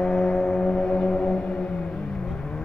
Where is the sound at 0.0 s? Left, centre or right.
Left.